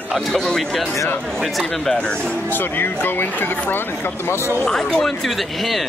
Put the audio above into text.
October weekend, so it's even better. So do you go in through the front and cut the muscle? I go in through the hinge.